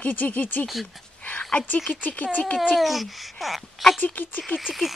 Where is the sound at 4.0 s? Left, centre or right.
Left.